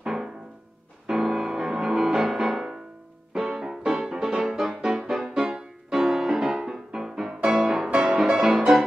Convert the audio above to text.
(no speech)